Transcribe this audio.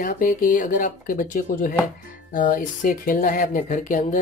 यहाँ पे कि अगर आपके बच्चे को जो है इससे खेलना है अपने घर के अंदर।